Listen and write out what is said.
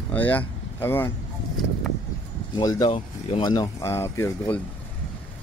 Oh yeah, come on. Mall daw, yung ano, Puregold.